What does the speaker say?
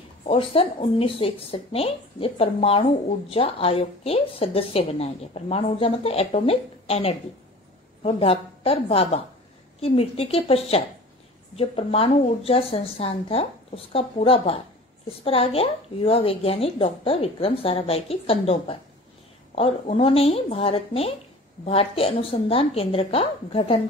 और सन 1961 में ये परमाणु ऊर्जा आयोग के सदस्य बनाए गए। परमाणु ऊर्जा मतलब एटॉमिक एनर्जी। और डॉक्टर भाभा की मृत्यु के पश्चात जो परमाणु ऊर्जा संस्थान था उसका पूरा भार किस पर आ गया? युवा वैज्ञानिक डॉक्टर विक्रम साराभाई के कंधों पर। और उन्होंने ही भारत में भारतीय अनुसंधान केंद्र का गठन।